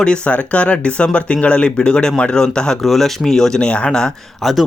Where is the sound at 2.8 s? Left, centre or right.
Centre.